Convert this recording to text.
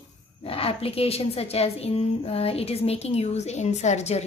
Applications such as in it is making use in surgery.